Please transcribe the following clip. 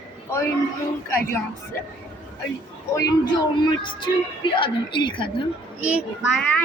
Oyunculuk Ajansı. Oyuncu olmak için bir adım, ilk adım. İlk bana.